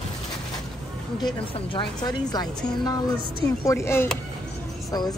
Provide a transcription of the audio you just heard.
I'm getting them some drinks. Are these like $10, $10.48? So it's